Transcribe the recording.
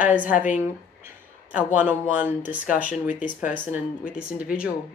As having a one-on-one discussion with this person and with this individual.